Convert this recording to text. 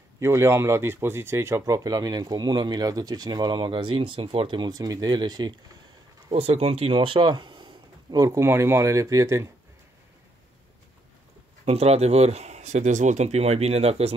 Eu le am la dispoziție aici aproape la mine în comună, mi le aduce cineva la magazin, sunt foarte mulțumit de ele și o să continu așa. Oricum animalele, prieteni, într-adevăr se dezvoltă un pic mai bine dacă sunt.